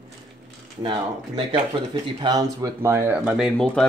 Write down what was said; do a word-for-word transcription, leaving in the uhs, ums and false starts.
Now, to make up for the fifty pounds with my, uh, my main multi